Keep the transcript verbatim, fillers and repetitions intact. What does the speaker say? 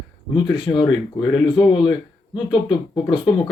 внутрішнього ринку і реалізовували, ну, тобто, по-простому.